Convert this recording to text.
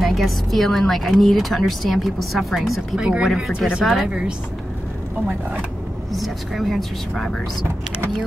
I guess feeling like I needed to understand people's suffering so people wouldn't forget about it. Oh my God. Steph's grandparents are survivors. And you?